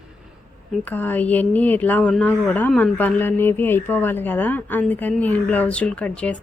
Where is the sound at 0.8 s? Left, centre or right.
Centre.